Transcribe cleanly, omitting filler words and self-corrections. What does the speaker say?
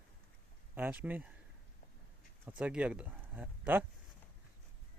Ешмі. А це Герда. Так?